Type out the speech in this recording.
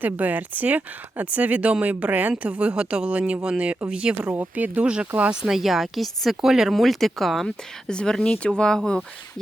Берці. Це відомий бренд, виготовлені вони в Європі. Дуже класна якість. Це колір мультикам. Зверніть увагу,